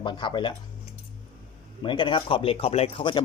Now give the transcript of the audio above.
บังคับไปแล้ว เหมือนกันนะครับ ขอบเหล็กขอบเหล็กเขาก็จะ